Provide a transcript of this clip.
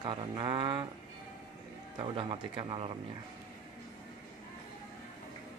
Karena kita udah matikan alarmnya.